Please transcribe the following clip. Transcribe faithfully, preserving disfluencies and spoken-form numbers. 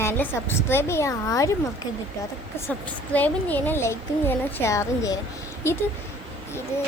Channel subscribe ചെയ്യാൻ ആരും മറക്കരുത് കേട്ടോ. അതൊക്കെ സബ്സ്ക്രൈബും ചെയ്യണം, ലൈക്കും ചെയ്യണം, ഷെയറും ചെയ്യണം. ഇത് ഇത്.